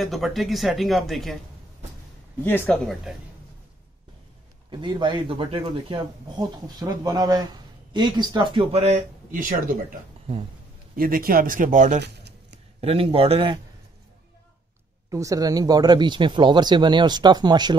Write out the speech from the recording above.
दुपट्टे की सेटिंग आप देखें, ये इसका दुपट्टा है। कदीर भाई दुपट्टे को देखिए आप, बहुत खूबसूरत बना हुआ है, एक ही स्टफ के ऊपर है ये शर्ट दुपट्टा। ये देखिए आप इसके border, running border है, to side running border है, बीच में फ्लावर से बने और स्टफ माशाल्लाह।